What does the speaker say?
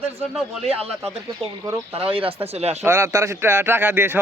জন্য বলি, আল্লাহ তাদেরকে কবুল করুক, তারা ওই রাস্তায় চলে আসুক। ওরা তারা টাকা দিয়ে।